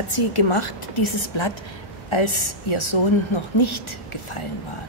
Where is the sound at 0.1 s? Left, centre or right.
Left.